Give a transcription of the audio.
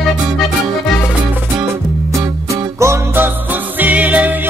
Con dos fusiles.